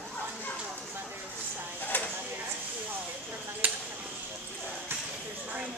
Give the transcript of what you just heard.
On her mother's side, her mother's called her mother's.